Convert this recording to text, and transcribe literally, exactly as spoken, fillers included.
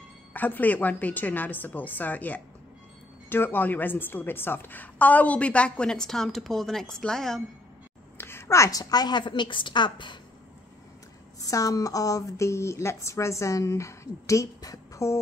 Hopefully it won't be too noticeable. So yeah, do it while your resin's still a bit soft. I will be back when it's time to pour the next layer. Right, I have mixed up some of the Let's Resin Deep Pour.